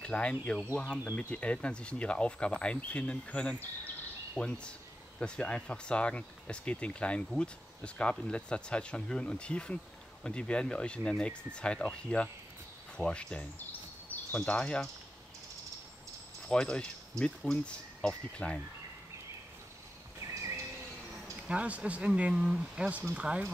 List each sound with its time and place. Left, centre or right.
0.0 s speech: centre
16.4 s speech: centre
20.2 s a sound: right
21.5 s speech: centre